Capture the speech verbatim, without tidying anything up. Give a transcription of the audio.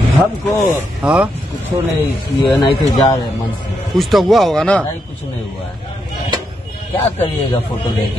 हमको हाँ कुछ नहीं किए, नहीं तो जा रहे मन से। कुछ तो हुआ होगा ना? नहीं, कुछ नहीं हुआ है। क्या करिएगा फोटो लेके?